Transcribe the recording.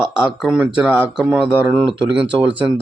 ఆక్రమించిన ఆక్రమణదారులను తొలగించవలసింది.